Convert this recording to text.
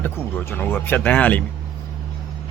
တစ်ခုတော့ကျွန်တော်တို့ကဖြတ်သန်းရလိမ့်မယ်။